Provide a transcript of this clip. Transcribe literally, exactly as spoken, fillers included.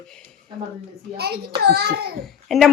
ഞാൻ പറഞ്ഞില്ലേ സിയാ. എന്റെ.